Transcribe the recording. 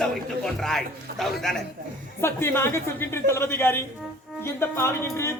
வைத்துக் கொன்றாய். தவறு தானே? சத்தியமாக சொல்கின்ற தளபதிகாரி, எந்த பாவி என்று.